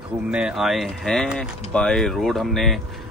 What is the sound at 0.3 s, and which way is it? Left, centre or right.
Speech, centre.